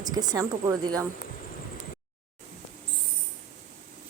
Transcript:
আজকে শ্যাম্পু করে দিলাম।